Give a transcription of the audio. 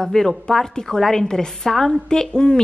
Davvero particolare e interessante, un